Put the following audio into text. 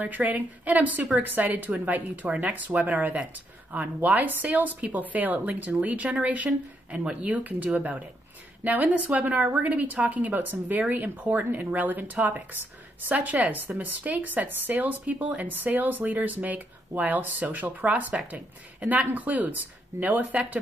Training, and I'm super excited to invite you to our next webinar event on why salespeople fail at LinkedIn lead generation and what you can do about it. Now, in this webinar, we're going to be talking about some very important and relevant topics, such as the mistakes that salespeople and sales leaders make while social prospecting. And that includes no effective